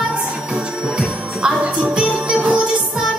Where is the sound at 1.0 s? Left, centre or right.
Centre.